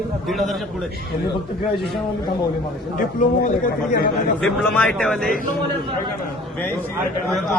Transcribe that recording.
1,500च्या पुढे. त्यांनी फक्त ग्रॅज्युएशन थांबवले मागे. डिप्लोमावाले काहीतरी घेणार. डिप्लोमा IT वाले. 82.